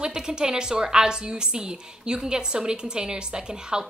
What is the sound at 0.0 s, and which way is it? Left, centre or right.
A woman's voice, centre.